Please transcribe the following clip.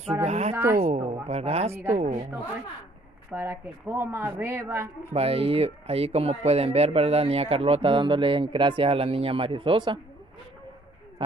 Su gasto, para gasto. Pues, para que coma, beba. Va ahí como pueden ver, ¿verdad? Niña Carlota dándole gracias a la niña Mario Sosa.